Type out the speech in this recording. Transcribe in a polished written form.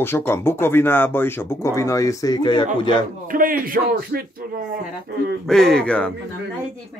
Sokan Bukovinába is, a bukovinai székelyek, ugye? Klézsós, mit tudom. Igen.